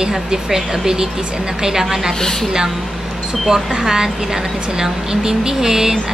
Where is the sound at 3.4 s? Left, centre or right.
Centre.